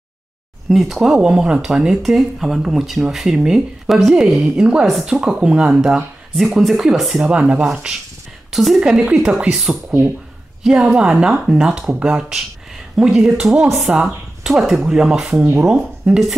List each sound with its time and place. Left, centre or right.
0.7 s speech: centre
6.3 s speech: centre
7.2 s speech: centre
8.5 s speech: centre